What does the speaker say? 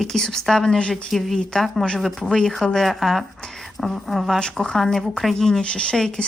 Якісь обставини життєві, так? Може, ви виїхали, а ваш коханий в Україні, чи ще якісь.